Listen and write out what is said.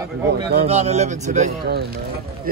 Rolling the 911 today.